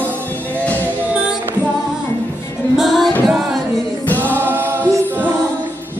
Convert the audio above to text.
My God is all He can.